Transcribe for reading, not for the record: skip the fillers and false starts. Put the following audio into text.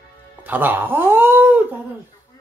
달아. 아우, 달아.